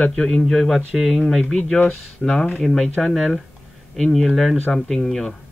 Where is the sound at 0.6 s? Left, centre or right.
Centre.